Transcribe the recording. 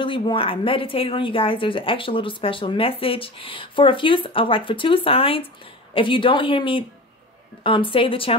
Really want, I meditated on you guys. There's an extra little special message for a few of like for two signs. If you don't hear me say the channel